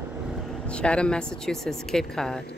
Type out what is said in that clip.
Chatham, Massachusetts, Cape Cod.